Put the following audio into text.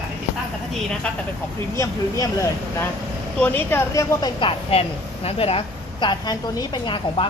ติดตั้งกันทันทีนะครับ แต่เป็นของพรีเมียมพรีเมียมเลยนะ ตัวนี้จะเรียกว่าเป็นการ์ดแฮนด์นะเพื่อนนะการ์ดแฮนด์ตัวนี้เป็นงานของบา